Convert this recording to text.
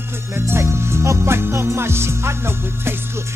Click now take a bite of my shit. I know it tastes good.